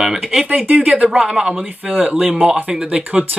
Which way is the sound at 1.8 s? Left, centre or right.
Right.